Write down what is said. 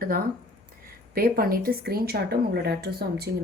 தான். பே பண்ணிவிட்டு ஸ்க்ரீன்ஷாட்டும் உங்களோட அட்ரஸும் அமிச்சிங்கன்னா.